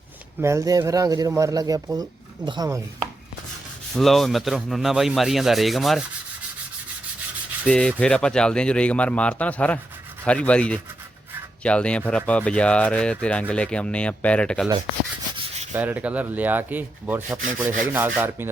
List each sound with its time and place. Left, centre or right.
0.4 s speech: centre
3.9 s speech: centre
7.6 s speech: centre
15.4 s rub: right
15.7 s speech: centre